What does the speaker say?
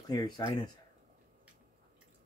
Clear your sinus.